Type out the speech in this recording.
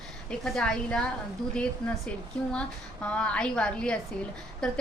एखाद्या आईला दूध येत नसेल किंवा आई वारली असेल तर.